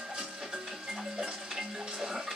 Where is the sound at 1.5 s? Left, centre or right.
Centre.